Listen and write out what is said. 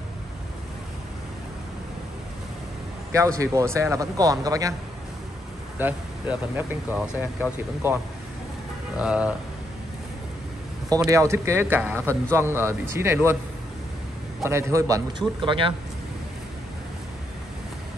Keo chỉ của xe là vẫn còn các bác nhá. Đây, đây là phần mép cánh cửa của xe, keo chỉ vẫn còn. Ford Mondeo thiết kế cả phần gioăng ở vị trí này luôn. Phần này thì hơi bẩn một chút các bác nhá.